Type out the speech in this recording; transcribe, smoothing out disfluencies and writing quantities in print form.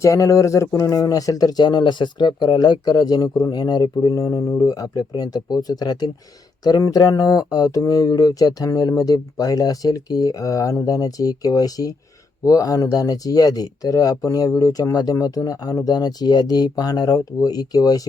चॅनलवर जर कोणी नवीन असेल तर चॅनलला सबस्क्राईब करा, लाईक करा, जेणेकरून येणारे पुढील नवनवीन व्हिडिओ आपल्यापर्यंत पोहोचत राहतील. तर मित्रांनो, तुम्ही व्हिडिओच्या थंबनेलमध्ये पाहिलं असेल की अनुदानाची KYC व अनुदानाची यादी. तर आपण या व्हिडिओच्या माध्यमातून अनुदानाची यादीही पाहणार आहोत व eKYC.